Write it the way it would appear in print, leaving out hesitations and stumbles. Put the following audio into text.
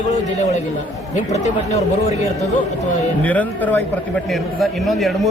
ಜಿಲ್ಲೆ ಒಳಗಿಲ್ಲ. ನಿಮ್ಮ ಪ್ರತಿಭಟನೆ ಅವ್ರು ಬರುವವರೆಗೆ ಇರ್ತದೋ ಅಥವಾ ಏನು? ನಿರಂತರವಾಗಿ ಪ್ರತಿಭಟನೆ ಇರ್ತದೆ. ಇನ್ನೊಂದು 2-3.